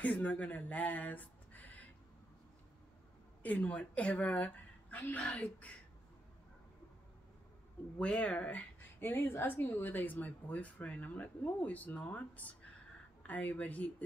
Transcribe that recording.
He's not gonna last in whatever. I'm like, where? And he's asking me whether he's my boyfriend. I'm like, no, he's not. But he